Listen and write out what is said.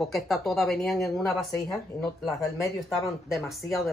Porque estas todas venían en una vasija y no, las del medio estaban demasiado,